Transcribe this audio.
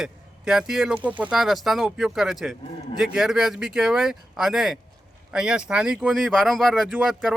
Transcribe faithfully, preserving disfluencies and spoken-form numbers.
ત્યાંથી એ લોકો પોતાના રસ્તાનો ઉપયોગ કરે છે, જે ગેરવ્યાજબી કહેવાય. અને અહીંયા સ્થાનિકોની વારંવાર રજૂઆત કરવા.